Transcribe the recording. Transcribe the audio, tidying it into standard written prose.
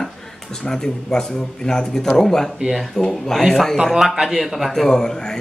Terus nanti pas penalti kita rubah, itu bahaya. Ini faktor luck aja ya terakhir. Betul. Nah,